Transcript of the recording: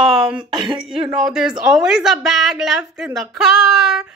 You know, there's always a bag left in the car.